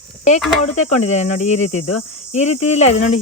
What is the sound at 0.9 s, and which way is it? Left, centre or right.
Speech, left.